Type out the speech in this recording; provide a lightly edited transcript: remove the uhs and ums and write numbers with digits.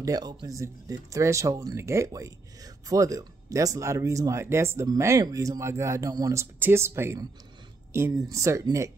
That opens the threshold and the gateway for them. That's a lot of reason why, that's the main reason why God don't want us participating in certain